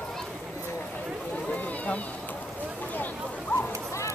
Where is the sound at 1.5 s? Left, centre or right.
Left.